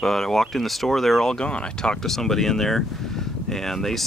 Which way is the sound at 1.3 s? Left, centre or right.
Left.